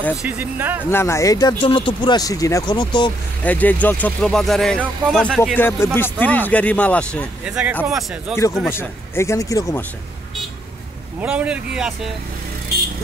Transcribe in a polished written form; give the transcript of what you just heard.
Season না? না না, এইটার জন্য তো পুরা সিজন। এখনো তো যে জলছত্র বাজারে কমপক্ষে 20-30 গাড়ি মাল আসে। কিরকম আসে এখানে? কিরকম আসে? মোটামুটি কি আছে।